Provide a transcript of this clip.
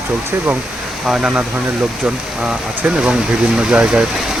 চলছে এবং নানা ধরনের লোকজন আছেন এবং বিভিন্ন জায়গায়।